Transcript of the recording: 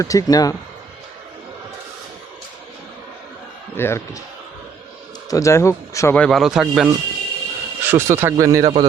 ঠিক না, এই আর কি। তো যাই হোক, সবাই ভালো থাকবেন, সুস্থ থাকবেন, নিরাপদে।